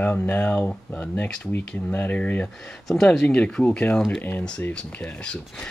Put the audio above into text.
Now, next week in that area. Sometimes you can get a cool calendar and save some cash. So.